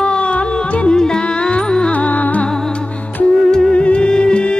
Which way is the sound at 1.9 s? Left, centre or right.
Left.